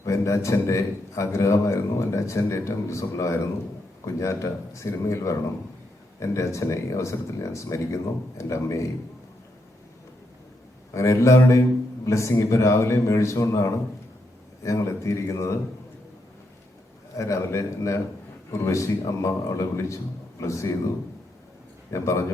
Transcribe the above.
അപ്പോൾ എന്റെ അച്ഛന്റെ ആഗ്രഹമായിരുന്നു, എന്റെ അച്ഛന്റെ ഏറ്റവും വലിയ സ്വപ്നമായിരുന്നു കുഞ്ഞാറ്റ സിനിമയിൽ വരണം. എന്റെ അച്ഛനെ ഈ അവസരത്തിൽ ഞാൻ സ്മരിക്കുന്നു, എന്റെ അമ്മയെയും. അങ്ങനെ എല്ലാവരുടെയും ബ്ലെസ്സിങ് ഇപ്പോൾ രാവിലെ മേടിച്ചുകൊണ്ടാണ് ഞങ്ങൾ എത്തിയിരിക്കുന്നത്. രാവിലെ എന്നെ ഉർവശി അമ്മ അവളെ വിളിച്ചു, ബ്ലെസ് ചെയ്തു. ഞാൻ പറഞ്ഞു.